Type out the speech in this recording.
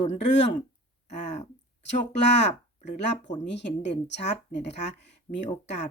ส่วนเรื่อง โชคลาภหรือลาภผลนี้เห็นเด่นชัดเนี่ยนะคะมีโอกาส